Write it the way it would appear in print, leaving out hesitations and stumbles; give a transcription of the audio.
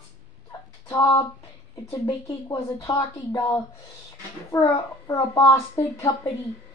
Tom into making was a talking doll for a Boston company.